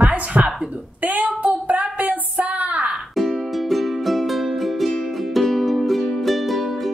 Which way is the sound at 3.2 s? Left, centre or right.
Centre.